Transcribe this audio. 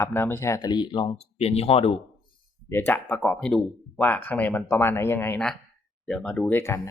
นะไม่ใช่อาตาลิลองเปลี่ยนยี่ห้อดู เดี๋ยวจะประกอบให้ดูว่าข้างในมันประมาณไหนยังไงนะ เดี๋ยวมาดูด้วยกัน